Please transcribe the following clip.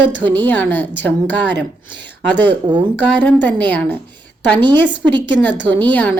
ധ്വനിയാണ് ഝങ്കാരം. അത് ഓങ്കാരം തന്നെയാണ്. തനിയെ സ്ഫുരിക്കുന്ന ധ്വനിയാണ്.